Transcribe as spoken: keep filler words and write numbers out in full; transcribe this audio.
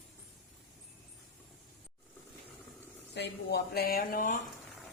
ใส่บวบแล้วเนาะ